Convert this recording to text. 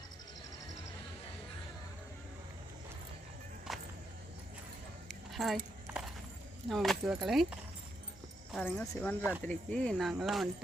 Hi, நான் உங்கள் சிவகலை. பாருங்கள், சிவன் ராத்திரிக்கு நாங்கள்லாம் வந்துட்டு.